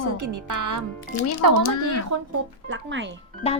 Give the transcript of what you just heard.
ซื้อกลิ่นนี้ตาม อุ้ยหอ แต่ว่าเมื่อกี้ มมาก ค้นพบรักใหม่ ดาว